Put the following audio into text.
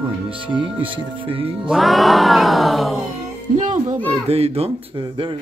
One, you see the face? Wow! No, Baba, they don't. They're.